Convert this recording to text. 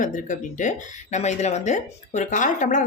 வந்திருக்கு அப்படின்ட்டு. நம்ம இதில் வந்து ஒரு 1/4 டம்ளர்.